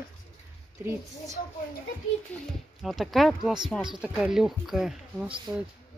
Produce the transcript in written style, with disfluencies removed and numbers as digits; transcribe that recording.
30. А вот такая пластмасса, вот такая легкая, она стоит.